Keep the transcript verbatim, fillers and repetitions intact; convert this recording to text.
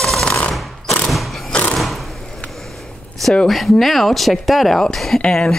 So now check that out, and